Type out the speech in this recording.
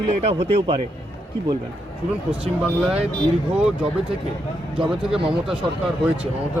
এটা হতেও পারে, কি বলবেন? শুনুন, পশ্চিমবাংলায় দীর্ঘ যবে থেকে মমতা সরকার হয়েছে, মমতা।